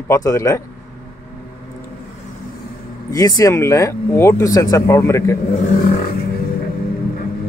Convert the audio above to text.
பார்த்ததில் ECMல O2 sensor problem இருக்குது.